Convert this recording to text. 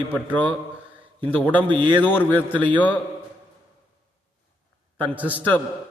பெற்றோ இந்த உடம்பு ஏதோ ஒரு விதத்திலேயோ தன் சிஸ்டம்.